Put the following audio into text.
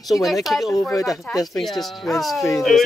So when I kick it over, that thing just went straight into.